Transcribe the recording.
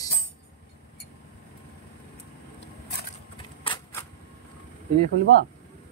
তুমি খুলিব?